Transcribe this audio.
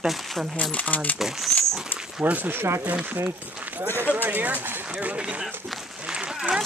Expect from him on this. Where's the shotgun safe? Right here. Here, let me get that.